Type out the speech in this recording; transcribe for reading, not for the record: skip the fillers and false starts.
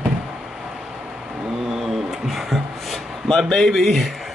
My baby.